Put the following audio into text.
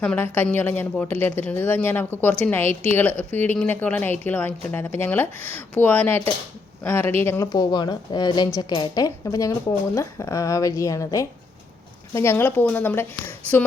നമ്മുടെ കഞ്ഞിവെള്ളം ഞാൻ ബോട്ടിലെടുത്തിട്ടുണ്ട്. ഇത് ഞാൻ അവൾക്ക് കുറച്ച് നൈറ്റികൾ, ഫീഡിങ്ങിനൊക്കെ ഉള്ള നൈറ്റികൾ വാങ്ങിയിട്ടുണ്ടായിരുന്നു. അപ്പോൾ ഞങ്ങൾ പോകാനായിട്ട് റെഡി, ഞങ്ങൾ പോവുകയാണ് ലഞ്ചൊക്കെ ആയിട്ട്. അപ്പോൾ ഞങ്ങൾ പോകുന്ന വഴിയാണത്. അപ്പോൾ ഞങ്ങൾ പോകുന്ന നമ്മുടെ സുമ.